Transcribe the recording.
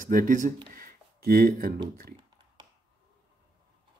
That is KNO3.